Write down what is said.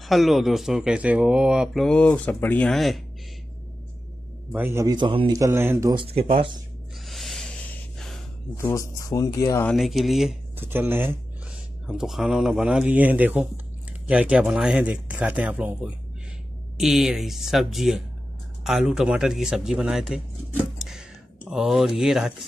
Hello दोस्तों, कैसे हो आप लोग? सब बढ़िया है भाई। अभी तो हम निकल रहे हैं दोस्त के पास। दोस्त फ़ोन किया आने के लिए, तो चल रहे हैं। हम तो खाना वाना बना लिए हैं। देखो क्या क्या बनाए हैं, दिखाते हैं आप लोगों को। ये रही सब्जी है, आलू टमाटर की सब्जी बनाए थे। और ये रहा।